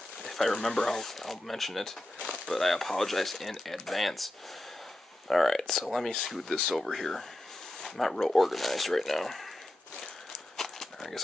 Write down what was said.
If I remember, I'll mention it, but I apologize in advance. Alright, so let me scoot this over here. I'm not real organized right now. I guess.